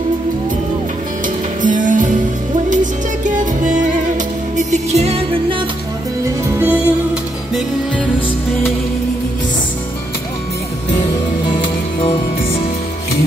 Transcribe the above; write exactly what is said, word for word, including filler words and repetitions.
There are ways to get there if you care enough for the living. Make a little space, make a better place.